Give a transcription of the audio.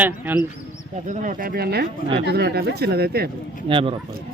పెద్దది 150 అన్న, పెద్దది 150, చిన్నదైతే 50. 50 రూపాయలు.